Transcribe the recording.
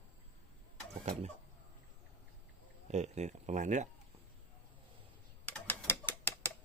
โฟกัสไหม เออนี่ประมาณนี้แหละ